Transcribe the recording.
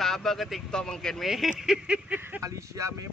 Sabâ' ka TikTok mangkèn, Mi. Malaysia, Mi.